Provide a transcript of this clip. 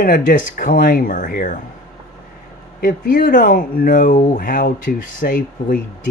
A disclaimer here. If you don't know how to safely